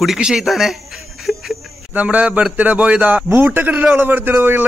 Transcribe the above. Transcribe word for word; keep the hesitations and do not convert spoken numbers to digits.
കുടിക്ക് ഷെയ്ത്താനെ. നമ്മുടെ birthday boy ഇതാ ബൂട്ടൊക്കെ ഇട്ടിട്ടുള്ള ബർത്ത്ഡേ ബോയ്.